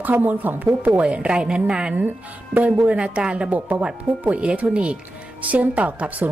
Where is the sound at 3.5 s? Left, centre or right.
Right.